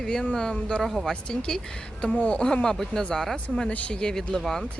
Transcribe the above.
Він дороговастенький, тому, мабуть, не зараз. У мене ще є від Левант.